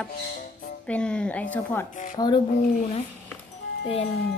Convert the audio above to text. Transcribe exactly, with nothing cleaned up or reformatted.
เป็น isopod powder blue นะ เป็น